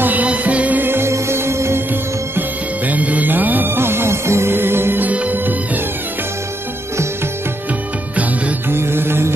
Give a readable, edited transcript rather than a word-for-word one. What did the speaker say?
රහසේ බැඳුනා පහසේ ගඟ දිය.